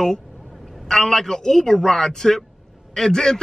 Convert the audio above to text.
On like an Uber ride tip and didn't